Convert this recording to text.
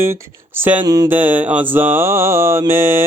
Sende azamet.